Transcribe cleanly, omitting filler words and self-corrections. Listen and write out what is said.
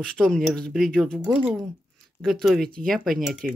Что мне взбредет в голову готовить, я понятия